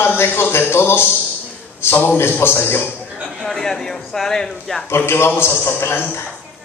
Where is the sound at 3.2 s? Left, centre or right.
Centre.